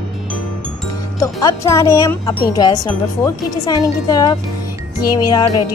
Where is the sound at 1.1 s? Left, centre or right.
Centre.